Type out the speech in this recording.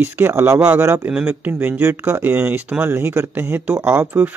इसके अलावा अगर आप इमामेक्टिन बेंजोएट का इस्तेमाल नहीं करते हैं तो आप